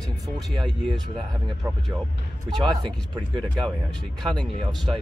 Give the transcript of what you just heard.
48 years without having a proper job, which I think is pretty good at going, actually. Cunningly, I've stayed.